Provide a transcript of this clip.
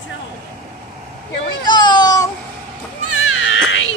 Here we go.